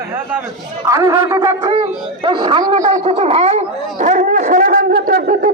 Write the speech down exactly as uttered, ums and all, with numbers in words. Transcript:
আমি বলতে চাচ্ছি, এই সামনেটাই কিছু ভাই ধর্মীয় স্লোগান দিয়ে।